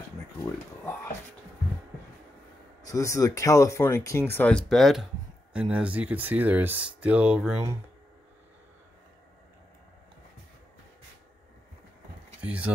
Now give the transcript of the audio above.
Make our way to the loft. So this is a California king size bed, and as you can see, there is still room. These